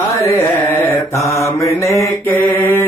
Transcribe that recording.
है थामने के।